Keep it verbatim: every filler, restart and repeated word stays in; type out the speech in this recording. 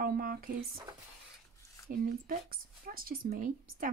Markers in these books. That's just me. It's